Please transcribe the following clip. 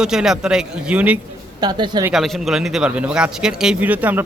চাইলে আপনারা ইউনিক তাঁতের শাড়ি কালেকশনগুলো নিতে পারবেন। এবং আজকের এই ভিডিওতে আমরা